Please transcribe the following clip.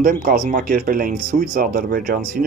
Դեմ կազմակերպել էին ցույց ադրբեջանցիները։